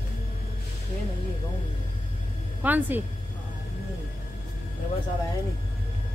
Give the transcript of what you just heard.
ये नहीं है गाँव में। कौन सी? ड्राइवर साहब आया नहीं।